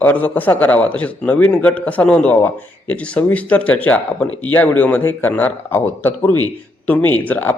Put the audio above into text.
अर्ज कसा करावा तसेच नवीन गट कसा नोंदवावा याची सविस्तर चर्चा आपण या व्हिडिओमध्ये करणार आहोत. तत्पूर्वी तुम्ही जर